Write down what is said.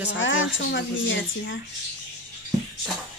ها نتوما بنياتي ها.